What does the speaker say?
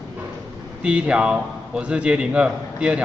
第一条我是接02，第二条。